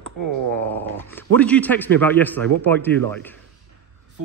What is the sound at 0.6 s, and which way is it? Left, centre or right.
Speech, right.